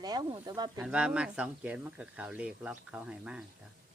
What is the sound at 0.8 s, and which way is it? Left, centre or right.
Speech, centre.